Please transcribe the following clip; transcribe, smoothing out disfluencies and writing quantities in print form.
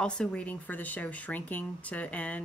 Also waiting for the show Shrinking to end.